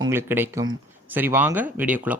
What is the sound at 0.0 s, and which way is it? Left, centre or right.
A man's voice, centre.